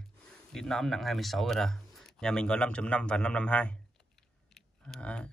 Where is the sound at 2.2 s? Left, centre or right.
Centre.